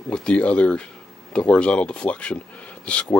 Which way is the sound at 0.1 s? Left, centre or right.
Centre.